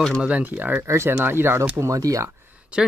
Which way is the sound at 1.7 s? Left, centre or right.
Right.